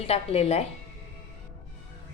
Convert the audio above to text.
टाकलेलं आहे.